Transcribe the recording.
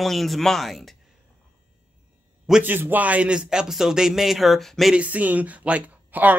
Harleen's mind. Which is why in this episode they made it seem like